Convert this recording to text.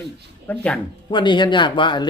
วันจันทร์ วันนี้เฮ็ดยากบ่